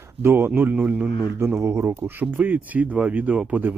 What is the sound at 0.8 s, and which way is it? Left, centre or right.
Speech, centre.